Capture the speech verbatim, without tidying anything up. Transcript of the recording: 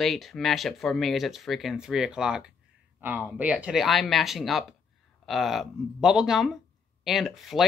Late mashup for me as it's freaking three o'clock. Um, but yeah, today I'm mashing up uh, bubblegum and flavor.